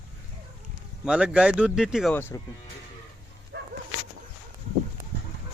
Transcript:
मालक, गाय दूध देते का वासरू?